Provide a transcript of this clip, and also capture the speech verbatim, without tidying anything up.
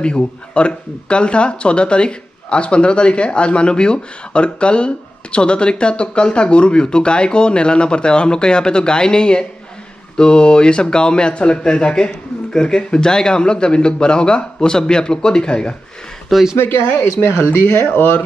बिहू और कल था चौदह तारीख, आज पंद्रह तारीख है, आज मानव बिहू और कल चौदह तारीख था तो कल था गोरू बिहू। तो गाय को नहलाना पड़ता है और हम लोग का यहाँ पे तो गाय नहीं है, तो ये सब गांव में अच्छा लगता है जाके करके जाएगा हम लोग, जब इन लोग बड़ा होगा वो सब भी आप लोग को दिखाएगा। तो इसमें क्या है, इसमें हल्दी है और।